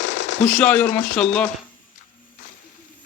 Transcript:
Kuş yağıyor maşallah.